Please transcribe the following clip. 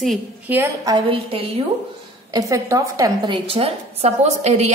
See, here I will tell you effect of temperature. Suppose a